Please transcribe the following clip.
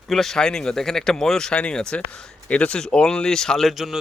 এগুলো শাইনিং হয়, দেখেন একটা ময়ূর শাইনিং আছে। এটা হচ্ছে অনলি শালের জন্য।